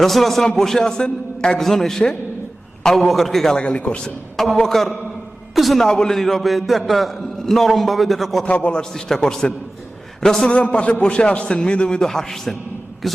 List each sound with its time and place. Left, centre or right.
0.0 s a man's voice: centre
3.6 s a man's voice: left
4.0 s a man's voice: centre
8.4 s a man's voice: left
8.9 s a man's voice: centre
10.5 s a man's voice: left; by 13.2 s centre